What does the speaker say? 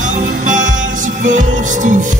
How am I supposed to?